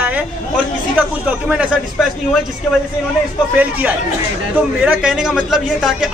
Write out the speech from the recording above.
है और किसी का कुछ डॉक्यूमेंट ऐसा डिस्पैच नहीं हुआ है जिसकी वजह से इन्होंने इसको फेल किया है। तो मेरा कहने का मतलब ये था कि।